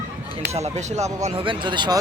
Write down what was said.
ইনশাল্লাহ বেশি লাভবান হবেন যদি সহজ।